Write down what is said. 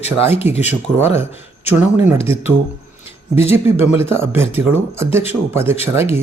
ಆಯ್ಕೆಗೆ ಶುಕ್ರವಾರ ಚುನಾವಣೆ ನಡೆದಿತ್ತು. ಬಿಜೆಪಿ ಬೆಂಬಲಿತ ಅಭ್ಯರ್ಥಿಗಳು ಅಧ್ಯಕ್ಷ, ಉಪಾಧ್ಯಕ್ಷರಾಗಿ.